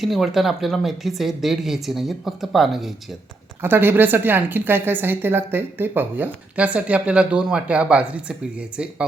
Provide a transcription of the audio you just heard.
निवडताना आपल्याला मेथीचे देठ घ्यायचे नाही आहेत, फक्त पानं घ्यायची आहेत. आता ढेबऱ्यासाठी आणखीन काय काय साहित्य लागतंय ते पाहूया. त्यासाठी आपल्याला 2 वाट्या बाजरीचं पीठ घ्यायचे.